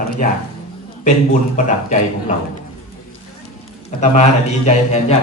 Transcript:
อนุญาตเป็นบุญประดับใจของเรา อาตมาน่ะดีใจแทนญาติ